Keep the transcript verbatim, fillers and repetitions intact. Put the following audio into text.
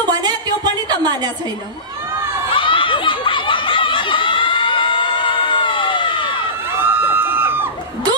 भने त्यो पनि त मान्या छैन।